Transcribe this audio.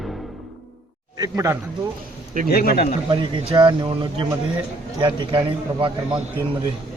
एक मिनिट अण्णा, एक मिनिट. पालिकेच्या निवडणुकीमध्ये या ठिकाणी प्रभाग क्रमांक 3मध्ये.